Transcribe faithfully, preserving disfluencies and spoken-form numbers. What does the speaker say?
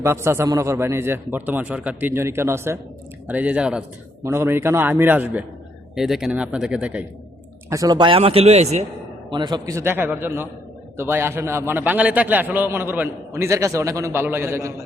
বাপ চাচা মনে করবেন এই যে বর্তমান সরকার তিনজনই কেন আছে, আর এই যে জায়গাটা মনে করবেন কেন আমির আসবে। এই দেখেন আমি আপনাদেরকে দেখাই। আসলে ভাই আমাকে লই আইছে মানে সব কিছু দেখাইবার জন্য। তো ভাই আসেন, মানে বাঙালি থাকলে আসলে মনে করবেন নিজের কাছে অনেক অনেক ভালো লাগে।